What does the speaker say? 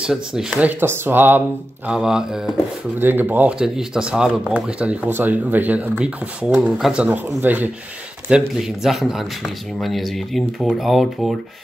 Ist jetzt nicht schlecht, das zu haben, aber für den Gebrauch, den ich das habe, brauche ich da nicht großartig irgendwelche Mikrofone. Du kannst da noch irgendwelche sämtlichen Sachen anschließen, wie man hier sieht. Input, Output.